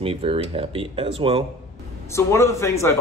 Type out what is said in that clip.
Me very happy as well. So one of the things I've